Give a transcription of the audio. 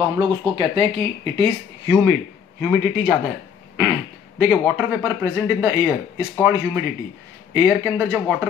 हम लोग उसको कहते हैं कि it is humid, humidity ज़्यादा है। देखिए, water vapour present in the air is called humidity. Air के अंदर जब वाटर